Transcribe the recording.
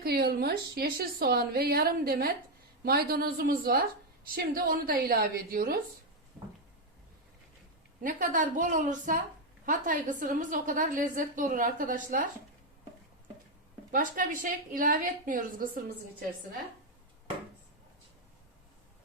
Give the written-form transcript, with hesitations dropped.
Kıyılmış yeşil soğan ve yarım demet maydanozumuz var. Şimdi onu da ilave ediyoruz. Ne kadar bol olursa Hatay kısırımız o kadar lezzetli olur arkadaşlar. Başka bir şey ilave etmiyoruz kısırımızın içerisine.